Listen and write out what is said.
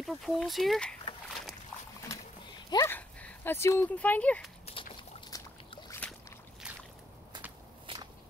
Deeper pools here. Yeah, let's see what we can find here.